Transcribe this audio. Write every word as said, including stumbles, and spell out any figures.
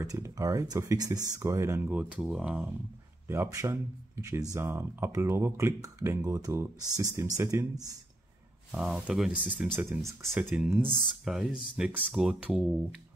All right, so fix this, go ahead and go to um, the option, which is um, Apple logo, click, then go to system settings. Uh, after going to system settings, settings guys, next go to